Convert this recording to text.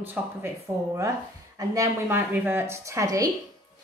Top of it for her, and then we might revert to Teddy.